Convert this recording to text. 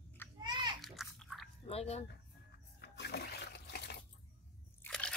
Mấy con.